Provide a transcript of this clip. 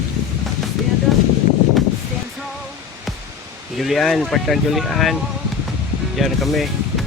Stand up, stand tall. Julian, partner Julian. Diyan kami.